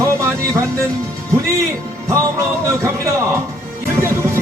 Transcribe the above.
더 많이 받는 분이 다음 라운드 갑니다.